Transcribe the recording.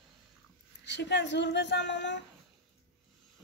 شیپن زور بزن ماما.